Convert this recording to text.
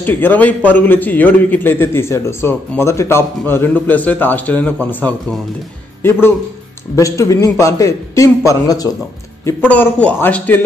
20 పరుగులు ఇచ్చి 7 వికెట్లు అయితే తీశాడు. సో మొదటి టాప్ 2 ప్లేస్లో అయితే ఆస్ట్రేలియానే కొనసాగుతూ ఉంది. ఇప్పుడు బెస్ట్ విన్నింగ్ అంటే టీం పరంగా చూద్దాం. ఇప్పటి వరకు ఆస్ట్రేలియా